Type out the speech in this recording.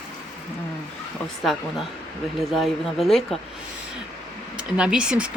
Ось так вона виглядає, вона велика. На 8.